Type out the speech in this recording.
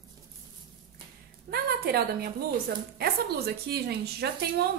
Na lateral da minha blusa, essa blusa aqui, gente, já tem um